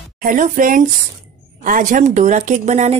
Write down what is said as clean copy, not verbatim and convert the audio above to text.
Hello friends, आज हम Dora cake बनाने।